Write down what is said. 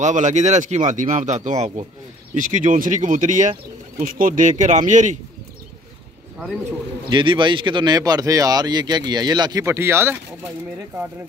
भला किधर है इसकी मादी, मैं बताता हूँ आपको। इसकी जोनसरी कबूतरी है, उसको देख के रामियरी। सारे में छोड़। जेदी भाई, इसके तो नए पर थे यार, ये क्या किया? ये लाखी पट्टी याद है? ओ भाई, मेरे काटने।